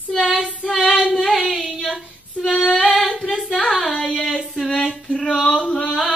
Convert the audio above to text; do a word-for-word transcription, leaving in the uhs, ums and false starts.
Sve se menja, sve prestaje, sve prolazi.